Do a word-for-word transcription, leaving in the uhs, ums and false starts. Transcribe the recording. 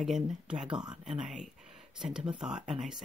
Dragon, and I sent him a thought, and I said,